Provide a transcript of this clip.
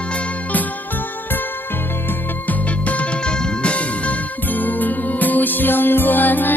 无上。